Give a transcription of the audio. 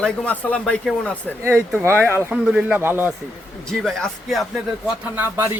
ওয়ালাইকুম আসসালাম ভাই, কেমন আছেন? এই তো ভাই, আলহামদুলিল্লাহ ভালো আছি। জি ভাই, আজকে আপনাদের কথা না বাড়িয়ে।